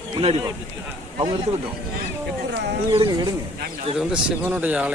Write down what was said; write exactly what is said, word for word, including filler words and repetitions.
முன்னாடி வா, அவங்க எடுத்துக்கிட்டோம். நீங்க எடுங்க எடுங்க. இது வந்து சிவனுடைய ஆலயம்.